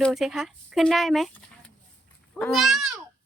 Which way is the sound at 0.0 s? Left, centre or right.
Centre.